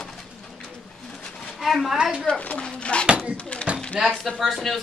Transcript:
And my girl coming back here too. Next, the person who's